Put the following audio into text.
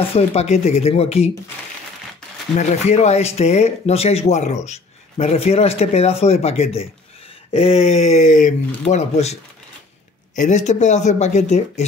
Pedazo de paquete que tengo aquí, me refiero a este, ¿eh? No seáis guarros, me refiero a este pedazo de paquete. Bueno, pues en este pedazo de paquete.